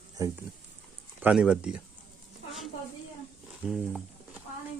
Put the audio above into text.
একদিন পানি বাদ দিয়ে। হুম।